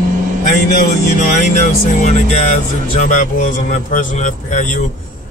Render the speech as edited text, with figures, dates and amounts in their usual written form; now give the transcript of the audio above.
I ain't never, you know, I ain't never seen one of the guys do the jump out boys on my personal FPIU.